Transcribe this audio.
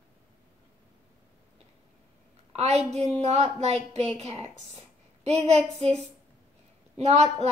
I do not like Big Hex. Big Hex is not